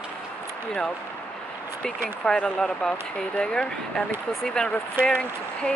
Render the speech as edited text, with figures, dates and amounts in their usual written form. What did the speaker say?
You know, speaking quite a lot about Heidegger, and it was even referring to